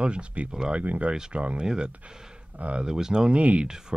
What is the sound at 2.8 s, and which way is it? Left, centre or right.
Speech, centre.